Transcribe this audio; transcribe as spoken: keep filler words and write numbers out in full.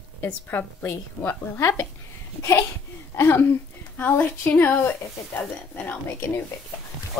Is probably what will happen. Okay, um, I'll let you know if it doesn't, then I'll make a new video.